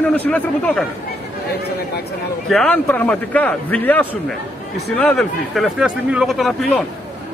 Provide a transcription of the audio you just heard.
Είναι νοσηλεύτρια που το έκανε. Και αν πραγματικά δειλιάσουν οι συνάδελφοι τελευταία στιγμή λόγω των απειλών.